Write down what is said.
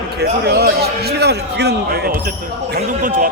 개소리야. 20에 두개 넣는데. 어쨌든 방금 건 좋았다.